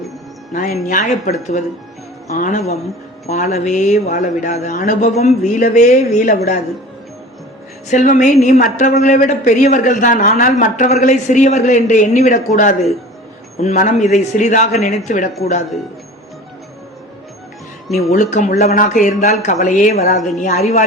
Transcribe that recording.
நான் நியாயப்படுத்துவது. ஆணவம் வாழவே வாழ விடாது, அனுபவம் வீழவே வீழ விடாது. செல்வமே, நீ மற்றவர்களை விட பெரியவர்கள் தான். ஆனால் மற்றவர்களை சிறியவர்கள் என்று எண்ணிவிடக்கூடாது. உன் மனம் இதை சிறிதாக நினைத்து விடக்கூடாது. நீ ஒழுக்கம் உள்ளவனாக இருந்தால் கவலையே வராது. நீ அறிவாளி.